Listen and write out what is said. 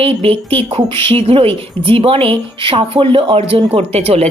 এই ব্যক্তি খুব শীঘ্রই জীবনে সাফল্য অর্জন করতে চলেছে।